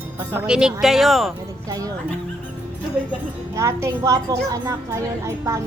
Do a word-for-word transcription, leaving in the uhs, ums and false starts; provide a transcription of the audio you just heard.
Makinig Pasaway na anak, kayo. Makinig kayo. Dating gwapong anak, ngayon ay pangit.